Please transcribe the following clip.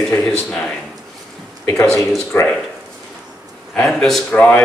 To his name, because he is great, and ascribe.